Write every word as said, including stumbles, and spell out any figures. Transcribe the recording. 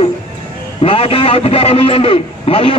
నాకే అధికారం ఇవ్వండి మళ్ళీ.